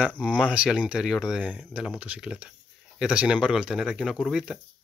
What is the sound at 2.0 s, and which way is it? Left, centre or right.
Speech, right.